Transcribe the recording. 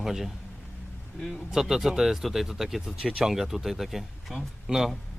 Samochodzie? Co to jest tutaj, to takie, co cię ciąga tutaj takie? Co? No.